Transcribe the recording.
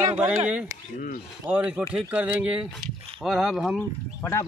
करेंगे और इसको ठीक कर देंगे। और अब हम फटाफट।